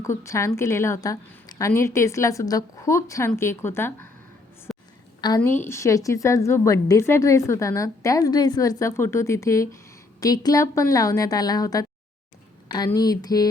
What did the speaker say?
खूप छान केलेला होता आणि टेस्टलासुद्धा खूप छान केक होता. आणि शचीचा जो बड्डेचा ड्रेस होता ना, त्याच ड्रेसवरचा फोटो तिथे केकला पण लावण्यात आला होता. आणि इथे.